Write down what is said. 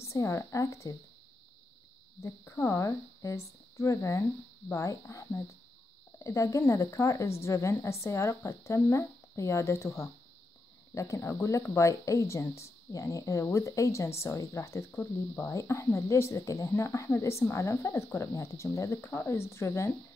السيارة active. The car is driven by أحمد. إذا قلنا the car is driven، السيارة قد تم قيادتها، لكن أقول لك by agent، يعني with agent sorry، راح تذكر لي by أحمد. ليش؟ ذكر هنا أحمد اسم علم، فنذكره بنهاية الجملة. The car is driven.